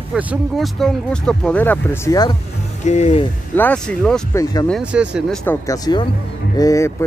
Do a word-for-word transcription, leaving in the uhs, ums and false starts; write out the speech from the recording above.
Pues un gusto, un gusto poder apreciar que las y los penjamenses en esta ocasión eh, pues